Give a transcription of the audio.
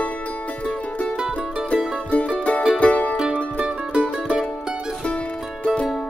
(no speech)